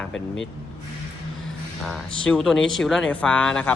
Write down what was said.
เป็นมิตร ชิวตัวนี้ชิวลั่นไฟฟ้านะครับ